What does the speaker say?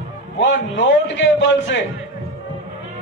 वह नोट के बल से।